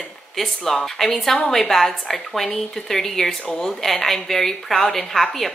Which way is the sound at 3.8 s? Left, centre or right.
Centre.